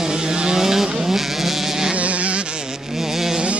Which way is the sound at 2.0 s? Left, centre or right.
Right.